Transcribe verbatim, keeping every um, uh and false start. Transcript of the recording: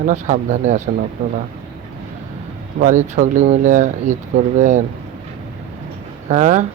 না, সাবধানে আসেন আপনারা। বাড়ির ছগলি মিলে ঈদ করবেন। হ্যাঁ।